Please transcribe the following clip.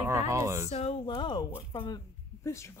That is so low from a booster.